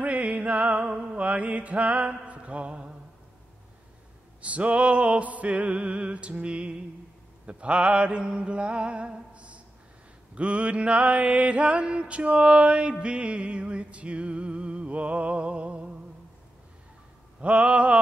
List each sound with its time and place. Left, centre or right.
0.0 s music: right
4.4 s music: right
17.4 s music: right